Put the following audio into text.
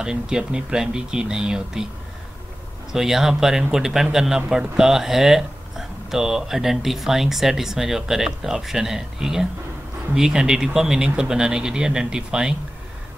इनकी अपनी प्राइमरी की नहीं होती। तो यहाँ पर इनको डिपेंड करना पड़ता है, तो आइडेंटिफाइंग सेट इसमें जो करेक्ट ऑप्शन है, ठीक है। वीक एंटिटी को मीनिंगफुल बनाने के लिए आइडेंटिफाइंग।